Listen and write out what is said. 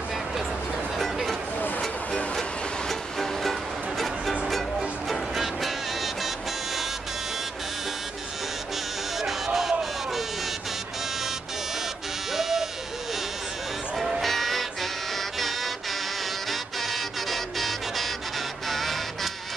Back doesn't turn that way.